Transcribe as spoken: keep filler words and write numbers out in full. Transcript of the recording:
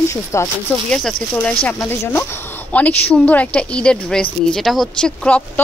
সুস্থ আছেন। So viewers, আজকে চলে আসি আপনাদের জন্য অনেক সুন্দর একটা ঈদের ড্রেস নিয়ে, যেটা হচ্ছে ক্রপ টপ।